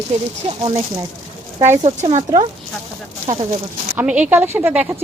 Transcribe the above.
দেখিয়ে দিচ্ছি, অনেক নাইস। প্রাইস হচ্ছে মাত্র 7,500। আমি এই কালেকশনটা দেখাচ্ছি।